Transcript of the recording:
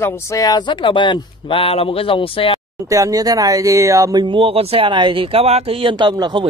Dòng xe rất là bền và là một cái dòng xe tiền như thế này thì mình mua con xe này thì các bác cứ yên tâm là không phải.